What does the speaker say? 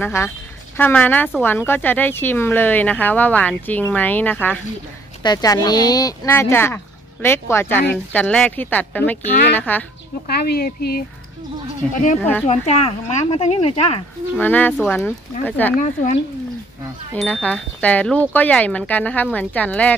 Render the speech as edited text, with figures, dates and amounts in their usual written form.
นะคะ ถ้ามาหน้าสวนก็จะได้ชิมเลยนะคะ ว่าหวานจริงไหมนะคะ แต่จันนี้น่าจะเล็กกว่าจันแรกที่ตัดไปเมื่อกี้นะคะ ลูกค้า VIP ตอนนี้เปิดสวนจ้ามาทางนี้หน่อยจ้า มาหน้าสวนก็จะ หน้าสวน นี่นะคะ แต่ลูกก็ใหญ่เหมือนกันนะคะ เหมือนจันแรก